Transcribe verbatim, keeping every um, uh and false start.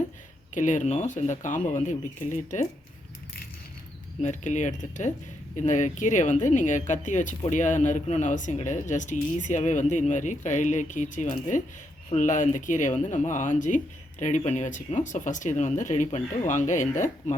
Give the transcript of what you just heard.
கிள்ளிடணும். So இந்த காம்பை வந்து இப்படி கிள்ளிட்டு இந்த மாதிரி கிள்ளி எடுத்துகிட்டு இந்த கீரையை வந்து நீங்கள் கத்தி வச்சு பொடியாக நறுக்கணும்னு அவசியம் கிடையாது. ஜஸ்ட் ஈஸியாகவே வந்து இந்த மாதிரி கையிலே கீச்சி வந்து ஃபுல்லாக இந்த கீரையை வந்து நம்ம ஆஞ்சி ரெடி பண்ணி வச்சுக்கணும். ஸோ ஃபஸ்ட்டு இதை வந்து ரெடி பண்ணிட்டு வாங்க இந்த.